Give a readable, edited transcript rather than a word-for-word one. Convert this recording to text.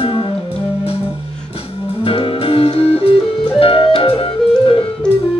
(no speech)